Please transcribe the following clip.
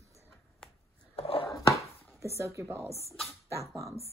The Soak Your Balls bath bombs.